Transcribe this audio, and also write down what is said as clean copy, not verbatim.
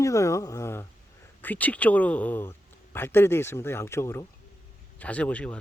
이거요. 규칙적으로 발달이 되어 있습니다. 양쪽으로. 자세히 보시기 바랍니다.